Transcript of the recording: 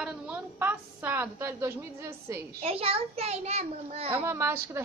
No ano passado, tá? De 2016. Eu já usei, né, mamãe? É uma máscara.